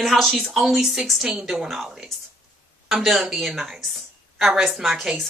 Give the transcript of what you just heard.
And how she's only 16 doing all of this. I'm done being nice. I rest my case.